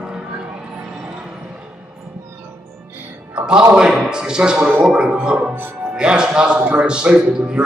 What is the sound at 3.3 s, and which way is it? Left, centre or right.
Music, centre.